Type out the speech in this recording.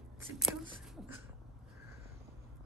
Is it beautiful?